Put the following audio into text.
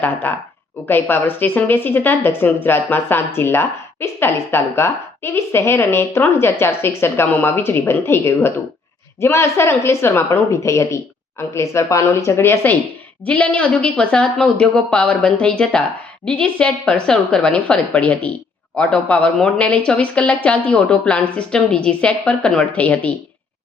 હતા. Ukai power station બેસી જતા દક્ષિણ ગુજરાતમાં 7 જિલ્લા, 45 તાલુકા, 23 શહેર અને 3461 ગામોમાં વીજળી બંધ થઈ ગયું હતું, જેમાં અસર અંકલેશ્વરમાં પણ ઊભી થઈ હતી. અંકલેશ્વર, પાનોલી, ઝઘડિયા સહિત જિલ્લાની ઔદ્યોગિક વસાહતમાં ઉદ્યોગો પાવર બંધ થઈ જતા ડીજી સેટ પર શરૂ કરવાની ફરજ પડી હતી. ઓટો પાવર મોડને લઈ 24 કલાક ચાલતી auto plant system DG set પર કન્વર્ટ થઈ હતી.